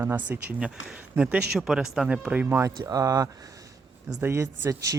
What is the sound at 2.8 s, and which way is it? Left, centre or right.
Speech, right.